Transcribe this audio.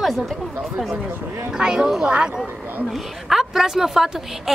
Mas não tem como fazer mesmo. Caiu no lago. A próxima foto é